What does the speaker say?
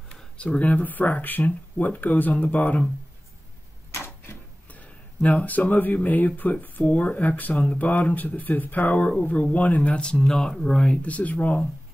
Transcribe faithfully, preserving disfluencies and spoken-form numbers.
So we're going to have a fraction. What goes on the bottom? Now, some of you may have put four x on the bottom to the fifth power over one, and that's not right. This is wrong.